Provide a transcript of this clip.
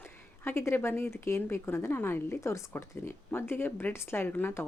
ಹಾಗಿದ್ದರೆ ಬನ್ನಿ, ಇದಕ್ಕೆ ಏನು ಬೇಕು ಅನ್ನೋದನ್ನು ನಾನು ಇಲ್ಲಿ ತೋರಿಸ್ಕೊಡ್ತೀನಿ. ಮೊದಲಿಗೆ ಬ್ರೆಡ್ ಸ್ಲೈಡ್ಗಳನ್ನ.